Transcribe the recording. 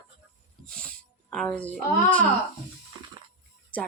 আর লুচি।